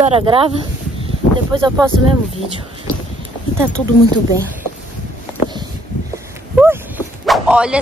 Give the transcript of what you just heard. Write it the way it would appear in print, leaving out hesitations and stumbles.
Agora grava, depois eu posto o mesmo vídeo. E tá tudo muito bem. Ui. Olha.